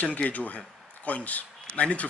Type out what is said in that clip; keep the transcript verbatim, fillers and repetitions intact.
के जो है कॉइन्स नाइनटीन।